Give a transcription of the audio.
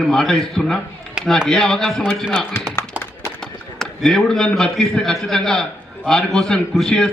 మాట ఇస్తున్నా. నాకు ఏ అవకాశం వచ్చినా దేవుడు నన్ను బతికిస్తే ఖచ్చితంగా వారి కోసం కృషి.